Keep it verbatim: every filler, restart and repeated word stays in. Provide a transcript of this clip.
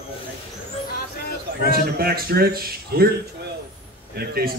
Watching the back stretch, clear. That case.